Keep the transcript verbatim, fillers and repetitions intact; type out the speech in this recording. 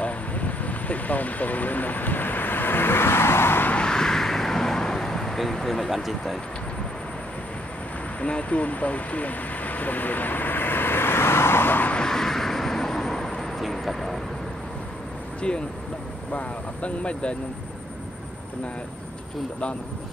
តិចតម៉ូតូលើនោះ ពេលធ្វើមិនបានជិះទៅ ណាជួនទៅជាងក្រុមលើណា ជាងកាត់អត់ ជាងបាទអត់ដឹងមិនដែរខ្ញុំកណាជូនទៅដល់។